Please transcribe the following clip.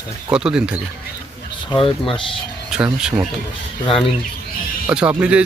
কতদিন থেকে? 6 মাস। 6 মাসের মতো। রানিং। আচ্ছা, আপনি যে